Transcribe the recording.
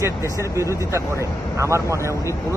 দেশের বিরোধিতা করে, আমার মনে হয় উনি কোনো।